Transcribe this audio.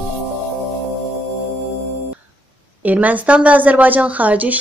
Ermənistan və Azərbaycan Xarici.